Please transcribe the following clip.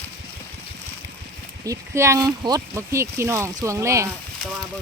ติดเครื่องหดบักพริกพี่น้องช่วงแลง แต่ว่า